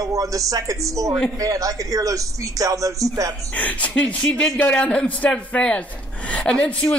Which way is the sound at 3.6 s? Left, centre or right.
Centre.